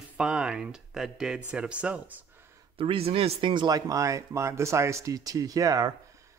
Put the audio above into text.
Find that dead set of cells. The reason is things like this ISDT here.